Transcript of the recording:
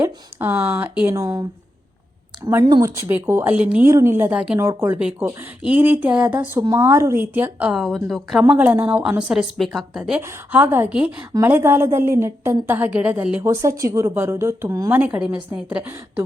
ಏನು ಮಣ್ಣು ಮುಚ್ಚಬೇಕು, ಅಲ್ಲಿ ನೀರು ನಿಲ್ಲದಾಗೆ ನೋಡ್ಕೊಳ್ಬೇಕು. ಈ ರೀತಿಯಾದ ಸುಮಾರು ರೀತಿಯ ಒಂದು ಕ್ರಮಗಳನ್ನು ನಾವು ಅನುಸರಿಸಬೇಕಾಗ್ತದೆ. ಹಾಗಾಗಿ ಮಳೆಗಾಲದಲ್ಲಿ ನೆಟ್ಟಂತಹ ಗಿಡದಲ್ಲಿ ಹೊಸ ಚಿಗುರು ಬರುವುದು ತುಂಬಾ ಕಡಿಮೆ ಸ್ನೇಹಿತರೆ.